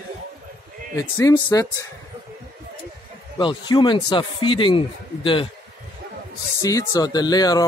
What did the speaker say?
It seems that, well, humans are feeding the seeds or the Lehrerau